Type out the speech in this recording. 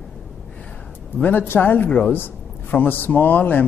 When a child grows from a small